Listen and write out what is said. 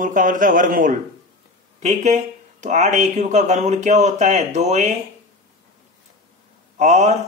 का मतलब वर्गमूल, ठीक है। तो 8a cube का घनमूल क्या होता है, 2a, और।